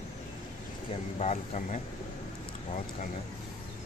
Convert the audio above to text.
इसके बाल कम है, बहुत कम है।